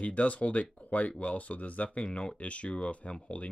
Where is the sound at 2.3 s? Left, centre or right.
Left.